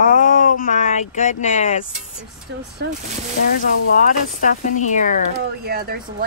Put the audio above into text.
Oh my goodness. There's still stuff in here. There's a lot of stuff in here. Oh yeah, there's